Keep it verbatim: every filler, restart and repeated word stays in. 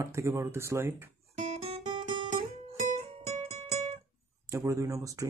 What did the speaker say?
আট থেকে বারোতে স্লাইড, তারপরে দুই নম্বর স্ট্রিং।